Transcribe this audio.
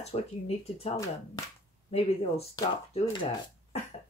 That's what you need to tell them. Maybe they'll stop doing that.